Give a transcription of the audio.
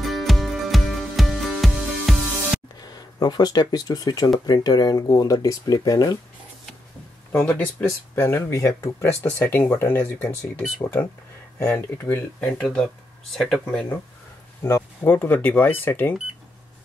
Now first step is to switch on the printer and go on the display panel. Now on the display panel we have to press the setting button, as you can see this button, and it will enter the setup menu. Now go to the device setting.